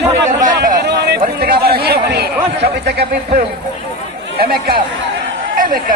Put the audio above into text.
ফরিদের মাথা, ফরিদ থেকে আবার শফি, শফি থেকে বিপুল, এমেকা, এমেকা।